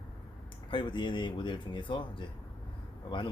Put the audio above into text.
Fiber DNA 모델 중에서 이제 많은